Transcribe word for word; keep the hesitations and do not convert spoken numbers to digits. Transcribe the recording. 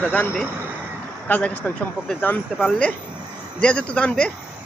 জানবে কাজাকিস্তান সম্পর্কে, জানতে পারলে যে যত জানবে।